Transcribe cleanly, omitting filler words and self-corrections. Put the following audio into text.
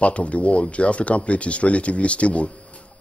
Part of the world, the African plate is relatively stable.